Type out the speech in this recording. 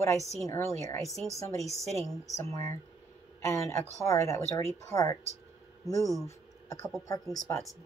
What I seen earlier. I seen somebody sitting somewhere and a car that was already parked move a couple parking spots.